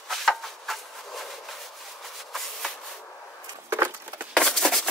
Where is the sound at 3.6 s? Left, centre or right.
Right.